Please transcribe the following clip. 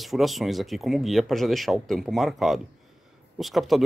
Furações aqui como guia para já deixar o tampo marcado. Os captadores